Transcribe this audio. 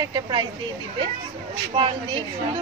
একটা প্রাইস দিয়ে দিবে, পার্ল দিয়ে সুন্দর।